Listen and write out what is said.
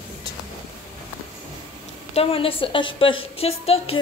توا ناس اش باش.